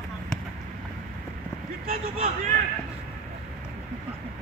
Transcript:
Git lan topa.